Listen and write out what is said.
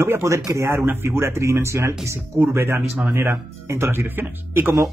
No voy a poder crear una figura tridimensional que se curve de la misma manera en todas las direcciones. Y como